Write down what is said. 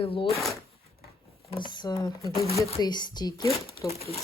Лот з 9 стіків, тобто.